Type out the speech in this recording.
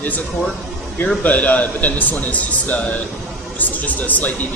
Is a core here, but then this one is just a slight deviation.